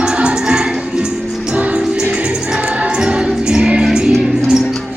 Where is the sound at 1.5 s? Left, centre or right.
Right.